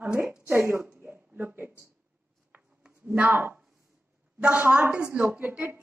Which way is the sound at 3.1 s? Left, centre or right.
Right.